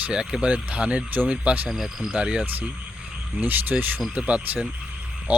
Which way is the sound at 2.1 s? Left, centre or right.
Centre.